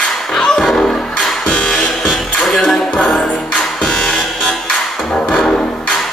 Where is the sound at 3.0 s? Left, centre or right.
Left.